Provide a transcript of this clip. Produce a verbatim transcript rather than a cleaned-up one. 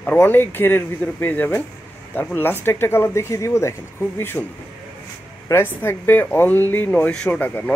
আর অনেক ঘেরের ভিতরে পেয়ে যাবেন। তারপর লাস্ট একটা কালার দেখিয়ে দিব, দেখেন খুবই সুন্দর। প্রাইস থাকবে অনলি নয়শো টাকা।